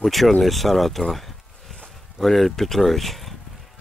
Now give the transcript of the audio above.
Ученый из Саратова Валерий Петрович.